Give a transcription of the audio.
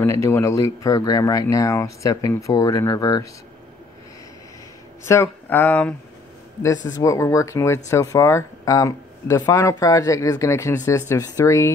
Doing a loop program right now, stepping forward and reverse. So, this is what we're working with so far. The final project is going to consist of three.